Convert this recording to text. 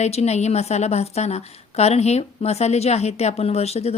नाही आहे मसाला भाजताना, कारण हे मसाले जे आहेत ते आपण वर्ष.